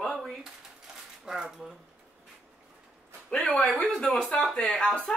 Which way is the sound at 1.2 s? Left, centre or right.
Centre.